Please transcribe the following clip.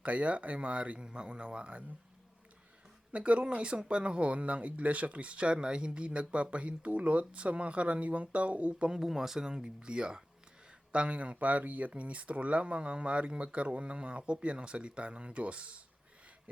Kaya ay maaaring maunawaan? Nagkaroon ng isang panahon na ang Iglesia Kristiyana ay hindi nagpapahintulot sa mga karaniwang tao upang bumasa ng Biblia. Tanging ang pari at ministro lamang ang maaaring magkaroon ng mga kopya ng salita ng Diyos.